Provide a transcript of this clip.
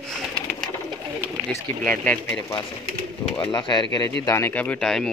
जिसकी blood line मेरे पास है। तो अल्लाह खैर करे जी, दाने का भी टाइम।